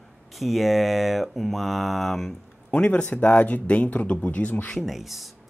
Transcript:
Que é uma universidade dentro do budismo chinês.